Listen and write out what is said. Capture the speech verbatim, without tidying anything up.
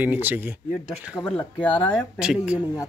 नीचे की। ये डस्ट कवर लग के आ रहा है, पहले ये नहीं आता।